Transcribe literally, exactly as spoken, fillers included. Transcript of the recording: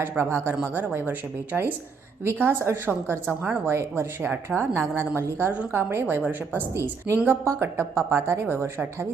प्रभाकर मगर वय वर्षे बेचाळीस, विकास शंकर चव्हाण वय वर्षे अठरा, नागनाथ मल्लिकार्जुन कांबळे वय वर्षे पस्तीस, निंगप्पा कट्टप्पा पातारे वय वर्षे अठ्ठावीस.